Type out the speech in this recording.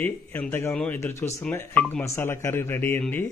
ఎంతగానో ఎదురు చూస్తున్న egg masala curry ready అండి.